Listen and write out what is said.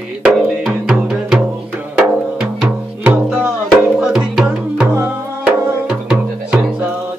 దిలే దొరలోకాన మతాధిపతి కన్నా.